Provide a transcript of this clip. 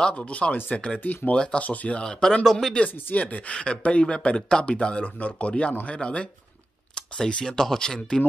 Tú sabes, el secretismo de estas sociedades. Pero en 2017 el PIB per cápita de los norcoreanos era de 689.